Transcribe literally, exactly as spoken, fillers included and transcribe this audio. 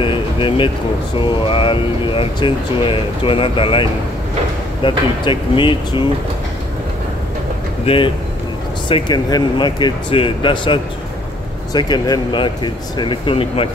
The metro, so I'll, I'll change to, a, to another line that will take me to the second-hand market, uh, Dashat second-hand market, electronic market.